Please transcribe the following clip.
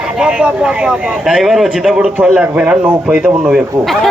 Driver వచ్చేటప్పుడు తోలేకపోయినా నువ్వు పోయేటప్పుడు నువ్వు ఎక్కువ.